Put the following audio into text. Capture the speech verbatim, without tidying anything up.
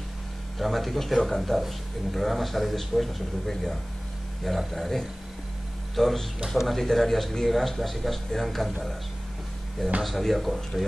Dramáticos pero cantados. En el programa sale después, no se preocupen, ya, ya lo aclararé. Todas las formas literarias griegas clásicas eran cantadas y además había coros, pero ya